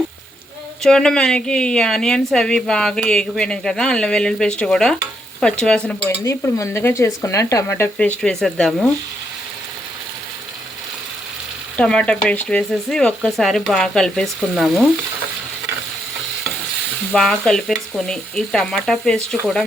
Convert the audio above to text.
చూడండి, మనకి ఈ ఆనియన్స్ అవి బాగా ఏగిపోయినాయి కదా, అల్లం వెల్లుల్లి పేస్ట్ కూడా పచ్చివాసన పోయింది. ఇప్పుడు ముందుగా చేసుకున్న టమాటా పేస్ట్ వేసేద్దాము. టమాటా పేస్ట్ వేసేసి ఒక్కసారి బాగా కలిపేసుకుందాము. బాగా కలిపేసుకుని ఈ టమాటా పేస్ట్ కూడా